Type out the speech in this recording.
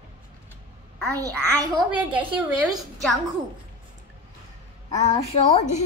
I hope you're guessing where is Jungkook. So this